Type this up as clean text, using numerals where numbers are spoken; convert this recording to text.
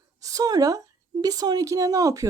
Sonra bir sonrakine ne yapıyorduk?